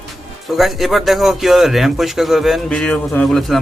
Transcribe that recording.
So guys, এবার দেখো কিভাবে র্যাম পরিষ্কার করবেন। ভিডিওর প্রথমে বলেছিলাম।